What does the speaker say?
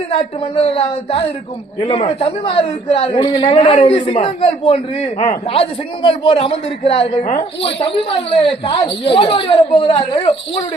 நாட்டு மன்னர்களாகத்தான் இருக்கும். இல்லம்மா. தம்பிமார் இருக்கிறார்கள். உனக்கு நல்ல நேரம் நான்கு வந்துருக்குமா? சிங்கங்கள் போன்று ராஜ சிங்கங்கள் போன்று அமர்ந்திருக்கிறார்கள். உங்கள் தம்பிமார்களை அழைத்தால் ஓடோடி வர போகிறார்கள். உங்களுடைய.